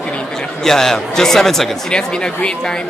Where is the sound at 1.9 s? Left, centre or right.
Centre.